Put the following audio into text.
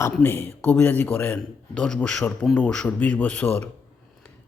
আপনি কবিরাজি করেন 10 বছর, 15 বছর, 20 বছর।